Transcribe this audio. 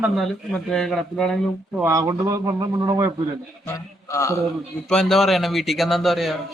എന്നാലും മറ്റേ കിടപ്പിലാണെങ്കിലും വാ കൊണ്ട് മുന്നോട്ട് കുഴപ്പമില്ലല്ലോ. ഇപ്പൊ എന്താ പറയണ വീട്ടിൽ എന്താ പറയാ?